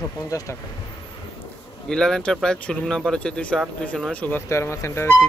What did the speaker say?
50 টাকা। Bilal enterprise showroom number হচ্ছে 208, 209, সুভাষ তেরমা সেন্টারের।